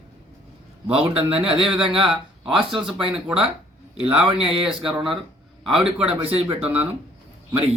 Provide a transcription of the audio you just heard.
బాగుంటుందని. అదేవిధంగా హాస్టల్స్ పైన కూడా ఈ లావణ్య ఐఏఎస్ గారు ఉన్నారు, ఆవిడకి కూడా మెసేజ్ పెట్టున్నాను. మరి.